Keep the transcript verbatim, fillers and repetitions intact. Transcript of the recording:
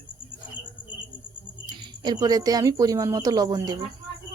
এরপর এতে আমি পরিমাণ মতো লবণ দেব।